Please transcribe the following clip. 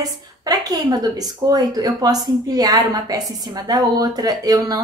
Para queima do biscoito, eu posso empilhar uma peça em cima da outra, eu não